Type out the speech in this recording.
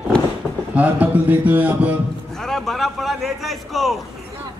हाथ बकल देखते हुए यहाँ पर। अरे भरा पड़ा ले जा इसको।